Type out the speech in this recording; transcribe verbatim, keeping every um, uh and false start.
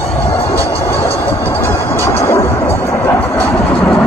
(no speech)